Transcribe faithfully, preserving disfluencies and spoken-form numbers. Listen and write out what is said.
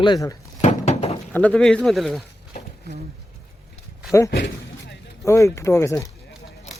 चांगलं आहे सर. अण्णा, तुम्ही हेच म्हणताल का? होय हो, एक फुटवा कसं आहे.